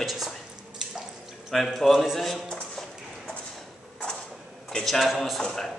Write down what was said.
بچسبه. و پا می‌زنیم که چرخ ما سرعت.